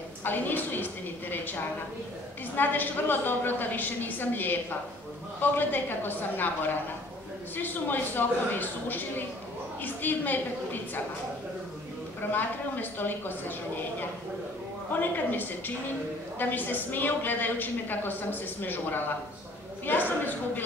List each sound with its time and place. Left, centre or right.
0.2 s a woman's voice: left
2.5 s a woman's voice: left
12.2 s a woman's voice: left
14.9 s a woman's voice: left